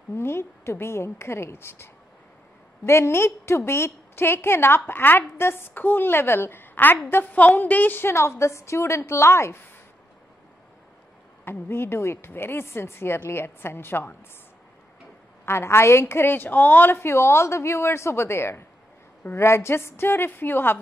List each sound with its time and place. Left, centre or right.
0.1 s a woman's voice: left
7.3 s a woman's voice: left
8.1 s a woman's voice: left
11.4 s a woman's voice: left
15.4 s a woman's voice: left